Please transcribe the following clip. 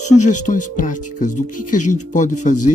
Sugestões práticas do que a gente pode fazer.